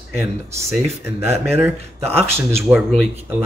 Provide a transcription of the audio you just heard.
and safe in that manner. The oxygen is what really allows